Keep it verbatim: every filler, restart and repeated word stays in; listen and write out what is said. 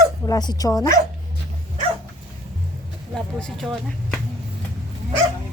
Wala si Chona. Wala po si Chona.